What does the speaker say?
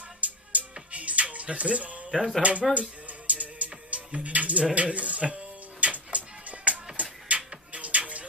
That's it? That's the whole verse? Yeah.